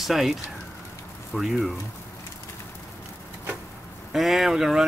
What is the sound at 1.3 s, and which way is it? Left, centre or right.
Speech, centre.